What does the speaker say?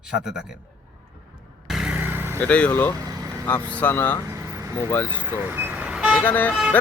সাথে থাকেন। এটাই হলো আফসানা মোবাইল স্টোর। এখানে।